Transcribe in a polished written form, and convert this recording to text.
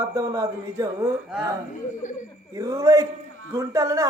అబద్ధం నాకు నిజం. 20 గుంటలనే.